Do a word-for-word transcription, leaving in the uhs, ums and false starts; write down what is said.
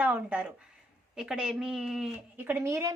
ఉంటారు. ఇక్కడ మీ ఇక్కడ మీరే.